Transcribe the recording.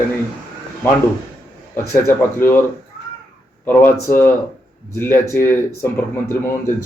ठिकाणी मांडू. पक्षाच्या पातळीवर परवाच जिल्ह्याचे संपर्कमंत्री म्हणून त्यांची.